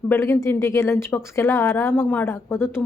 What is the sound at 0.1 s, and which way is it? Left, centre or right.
A woman's voice, left.